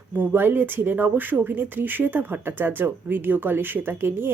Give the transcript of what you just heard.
মোবাইলে ছিলেন অবশ্য অভিনেত্রী শ্বেতা ভট্টাচার্য। ভিডিও কলে শ্বেতাকে নিয়ে।